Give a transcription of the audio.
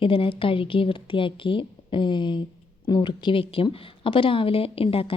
ഇതിനെ കഴുകി വൃത്തിയാക്കി നുറുക്കി വെക്കും. അപ്പോൾ രാവിലെ ഉണ്ടാക്കാൻ.